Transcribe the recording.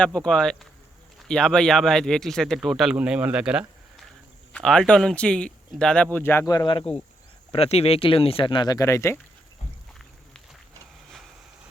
దాదాపు ఒక 50-55 వెహికల్స్ అయితే టోటల్గా ఉన్నాయి మన దగ్గర. ఆల్టో నుంచి దాదాపు జాగ్వార్ వరకు ప్రతి వెహికల్ ఉంది సార్ నా దగ్గర అయితే.